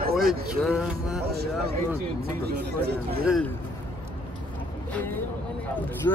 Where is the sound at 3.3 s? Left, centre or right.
Centre.